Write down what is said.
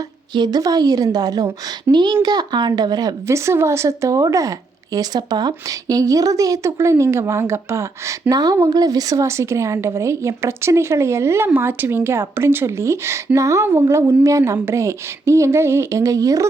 எதுவாக இருந்தாலும் நீங்கள் ஆண்டவரை விசுவாசத்தோட, ஏசப்பா என் இருதயத்துக்குள்ளே நீங்கள் வாங்கப்பா, நான் உங்களை விசுவாசிக்கிறேன் ஆண்டவரே, என் பிரச்சனைகளை எல்லாம் மாற்றுவீங்க அப்படின்னு சொல்லி நான் உங்களை உண்மையாக நம்புகிறேன். நீ எங்கள்.